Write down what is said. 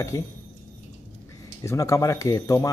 Aquí es una cámara que toma